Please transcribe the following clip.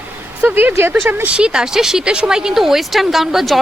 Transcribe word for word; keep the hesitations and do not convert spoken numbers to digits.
So viewer, যেহেতু সামনে শীত আসছে, শীতের সময় কিন্তু ওয়েস্টার্ন গাউন বা।